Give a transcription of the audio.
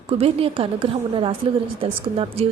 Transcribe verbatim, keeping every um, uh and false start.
కుబేరుని యొక్క అనుగ్రహం ఉన్న రాశుల గురించి తెలుసుకుందాం.